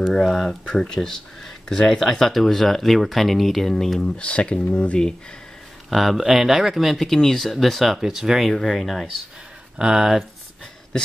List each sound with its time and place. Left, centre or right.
0.1 s speech: centre
4.2 s speech: centre
5.9 s speech: centre
9.8 s speech: centre